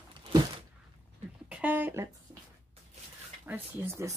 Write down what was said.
Okay, let's use this.